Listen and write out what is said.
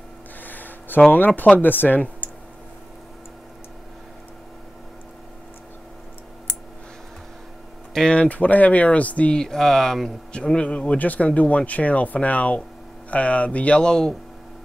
So I'm going to plug this in. And what I have here is the, we're just going to do one channel for now. The yellow